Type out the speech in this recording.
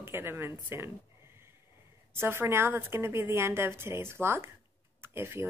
Get him in soon. So for now, that's going to be the end of today's vlog. If you